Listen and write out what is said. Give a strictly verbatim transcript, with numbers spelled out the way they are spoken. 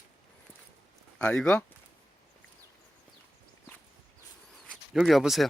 아, 이거? 여기 와보세요.